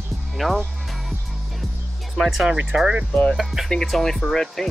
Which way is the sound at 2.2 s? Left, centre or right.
Centre.